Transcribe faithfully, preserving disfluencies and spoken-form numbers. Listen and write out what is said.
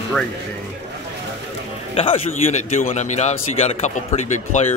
Great team. Now, how's your unit doing? I mean, obviously you got a couple pretty big players.